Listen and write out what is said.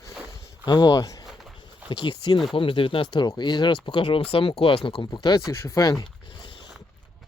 Вот. Таких цін не пам'ятаю з 19 року. І зараз покажу вам саму класну комплектацію Шифенги.